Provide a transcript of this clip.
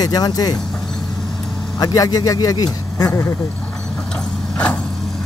Jangan C. Agi, agi, agi, agi, agi.